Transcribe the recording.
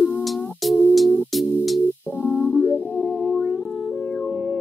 (no speech)